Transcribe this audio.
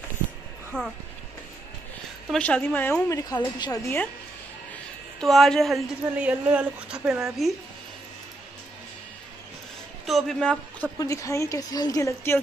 हाँ, तो मैं शादी में आया हूँ, मेरी खाला की शादी है। तो आज है हल्दी, तो मैंने येलो येलो कुर्ता पहना है अभी। तो अभी मैं आपको सबको दिखाएंगी कैसी हल्दी लगती है।